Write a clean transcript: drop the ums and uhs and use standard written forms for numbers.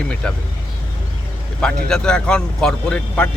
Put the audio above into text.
মেটাবে। এই পার্টিটা তো এখন কর্পোরেট পার্টি।